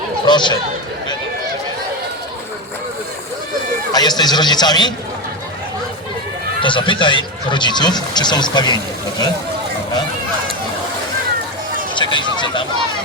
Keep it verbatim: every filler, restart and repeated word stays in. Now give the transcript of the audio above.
Proszę. A jesteś z rodzicami? To zapytaj rodziców, czy są zbawieni, dobrze? Dobra. Czekaj, rzucę tam.